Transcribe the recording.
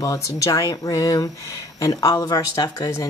It's a giant room, and all of our stuff goes in.